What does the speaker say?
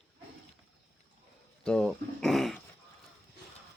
তো।